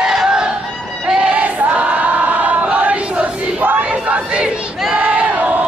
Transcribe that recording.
Et ça, police aussi, police aussi. Mais